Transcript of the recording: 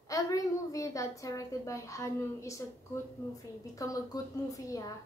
Every movie that directed by Hanung is a good movie, become a good movie ya.